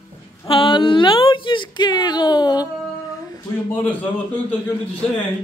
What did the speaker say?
Hallootjes, kerel. Goedemorgen, wat leuk dat jullie er zijn.